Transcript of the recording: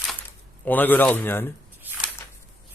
Ona göre alın yani.